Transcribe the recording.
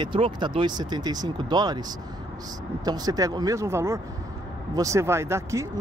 Metrô, que está 2,75 dólares. Então você pega o mesmo valor, você vai daqui.